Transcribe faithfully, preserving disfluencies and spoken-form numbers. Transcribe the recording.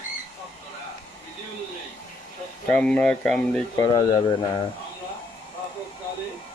কামড়া কামড়ি করা যাবে না।